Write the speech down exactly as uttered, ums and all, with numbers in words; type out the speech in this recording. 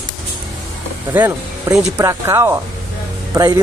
Tá vendo? Prende pra cá, ó. Pra ele